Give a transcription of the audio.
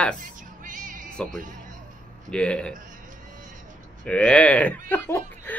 Yes. So pretty. Yeah. Yeah.